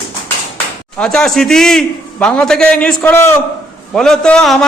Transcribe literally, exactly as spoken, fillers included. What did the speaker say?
আচ্ছা স্মৃতি, বাংলা থেকে ইংলিশ করো, বলো তো আমার।